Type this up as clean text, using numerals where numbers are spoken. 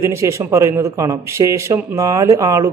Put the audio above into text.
ഇതിനുശേഷം പറയുന്നത് കാണാം. ശേഷം 4 ആളുകൾ.